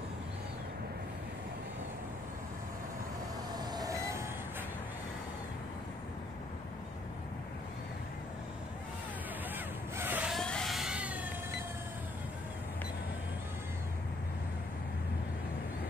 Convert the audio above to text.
(no speech)